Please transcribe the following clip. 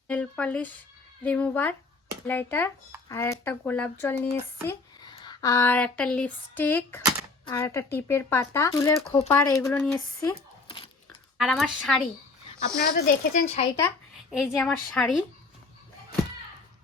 Nail polish remover, lighter, আর একটা গোলাপ জল নিয়ে এসেছি, আর একটা লিপস্টিক, আর একটা টিপের পাতা, চুলের খোপার, এগুলো নিয়ে এসেছি। আর আমার শাড়ি, আপনারা তো দেখেছেন শাড়িটা, এই যে আমার শাড়ি।